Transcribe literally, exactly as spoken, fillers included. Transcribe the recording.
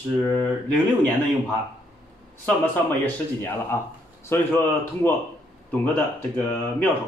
是零六年的硬盘，算吧算吧也十几年了啊。所以说，通过董哥的这个妙手。